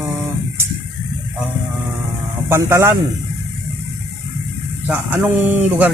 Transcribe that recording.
Pantalan. Sa anong lugar?